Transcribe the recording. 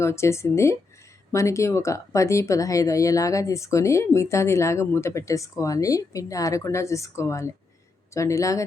వచ్చేసింది. మనకి ఒక 10-15 అయ్యేలాగా తీసుకొని మిగతాది ఇలాగ మూత పెట్టేసుకోవాలి. పిండి ఆరకుండా చూసుకోవాలి. చూడండి, ఇలాగ.